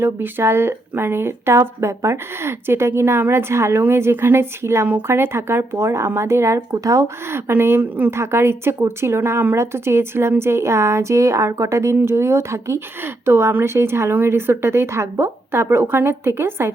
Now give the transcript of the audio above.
বিশাল মানে টাফ ব্যাপার, যেটা কিনা আমরা ঝালংয়ে যেখানে ছিলাম ওখানে থাকার পর আমাদের আর কোথাও মানে থাকার ইচ্ছে করছিল না। আমরা তো চেয়েছিলাম যে আর কটা দিন যদিও থাকি তো আমরা সেই ঝালংয়ের রিসোর্টটাতেই থাকবো, তারপর ওখানের থেকে সাইট।